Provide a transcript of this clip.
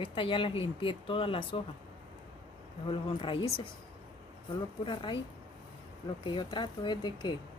Esta ya las limpié todas las hojas. Solo son raíces, solo pura raíz. Lo que yo trato es de que